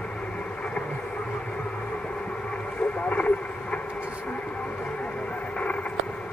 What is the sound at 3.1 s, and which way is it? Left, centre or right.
Radio, left.